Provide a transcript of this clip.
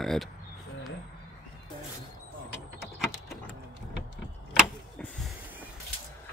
Ed.